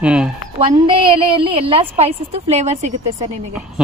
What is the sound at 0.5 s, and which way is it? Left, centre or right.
A woman's voice, centre.